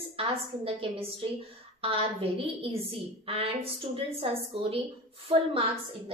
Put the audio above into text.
Asked in the chemistry are very easy and students are scoring full marks in the